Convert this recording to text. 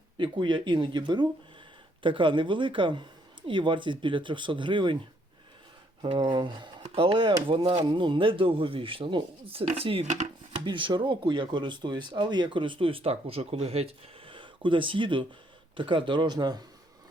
Яку я іноді беру, така невелика, і вартість біля 300 гривень. Але вона, ну, недовговічна. Ну, ці більше року я користуюсь, але я користуюсь так, уже коли геть кудись їду, така дорожна.